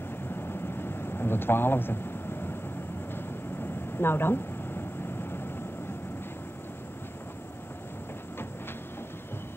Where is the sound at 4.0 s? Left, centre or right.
Left.